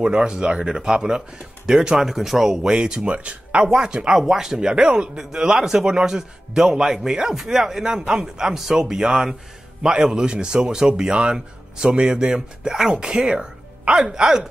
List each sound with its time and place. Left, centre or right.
0.0 s speech: centre
2.0 s speech: centre; by 3.6 s right
3.6 s speech: centre